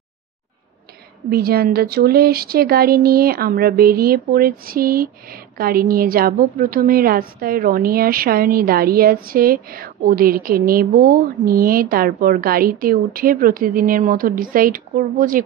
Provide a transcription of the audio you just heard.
বিজানদা চলে এসছে গাড়ি নিয়ে, আমরা বেরিয়ে পড়েছি। গাড়ি নিয়ে যাব। প্রথমে রাস্তায় রনি আর সায়নী দাঁড়িয়ে আছে, ওদেরকে নেব, নিয়ে তারপর গাড়িতে উঠে প্রতিদিনের মতো ডিসাইড করব যে।